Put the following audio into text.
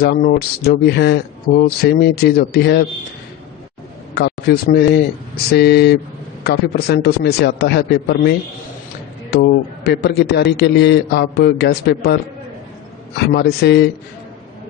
Notes जो भी हैं वो सेम ही चीज़ होती है। काफ़ी उसमें से काफ़ी परसेंट उसमें से आता है पेपर में। तो पेपर की तैयारी के लिए आप गैस पेपर हमारे से।